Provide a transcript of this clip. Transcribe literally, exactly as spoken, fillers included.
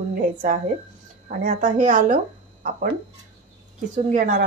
घ्यायचं आहे. आणि आता हे आलं आपण किसून घेणार.